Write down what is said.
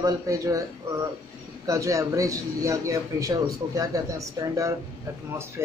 पे जो का जो एवरेज लिया गया प्रेशर उसको क्या कहते हैं? Standard atmospheric.